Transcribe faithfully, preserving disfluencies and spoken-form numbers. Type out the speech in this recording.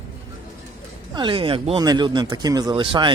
А Львів як був нелюдним, таким і залишається.